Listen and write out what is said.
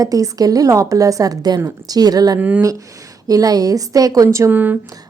తీసుకెళ్ళి లోపల సర్దాను చీరలన్నీ. ఇలా వేస్తే కొంచెం.